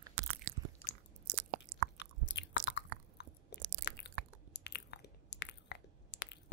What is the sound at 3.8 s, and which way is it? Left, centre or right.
Chewing, left.